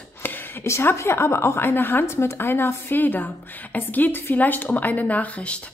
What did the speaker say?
Ich habe hier aber auch eine Hand mit einer Feder. Es geht vielleicht um eine Nachricht.